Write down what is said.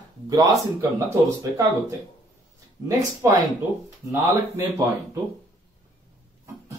Gross income ನ ತೋರಿಸಬೇಕಾಗುತ್ತೆ. Next point, ನಾಲ್ಕನೇ point.